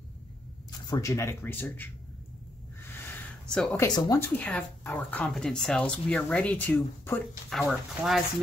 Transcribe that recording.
for genetic research. So, okay, so once we have our competent cells, we are ready to put our plasmid.